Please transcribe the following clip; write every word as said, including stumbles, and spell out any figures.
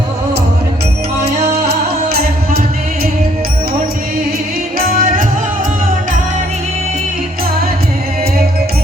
মায়ার ফাঁদে কোটি নর নারী কাঁদে।